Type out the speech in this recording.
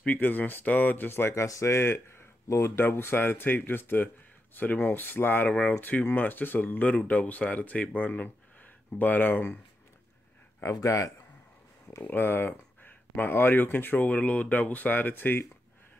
Speakers installed, just like I said, little double-sided tape just to so they won't slide around too much. Just a little double-sided tape on them. But I've got my AudioControl with a little double-sided tape.